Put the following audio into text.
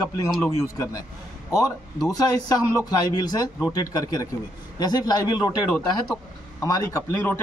Coupling हम लोग use कर रहे हैं और दूसरा हिस्सा हम लोग फ्लाई व्हील से रोटेट करके रखे हुए। जैसे ही fly wheel rotate होता है तो हमारी कपलिंग रोटेट।